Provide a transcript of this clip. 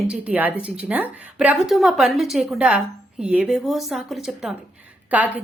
NGT ఆదేశించినా ప్రభుత్వం ఆ పనులు చేయకుండా ఏవేవో సాకులు చెప్తోంది.